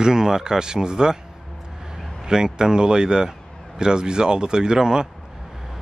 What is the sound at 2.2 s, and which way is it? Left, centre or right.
Speech, centre.